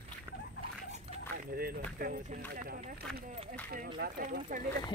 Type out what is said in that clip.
Mire los espejos.